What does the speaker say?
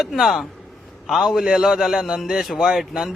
ना. हांव उलयलो जाल्यार नंदेश वायट.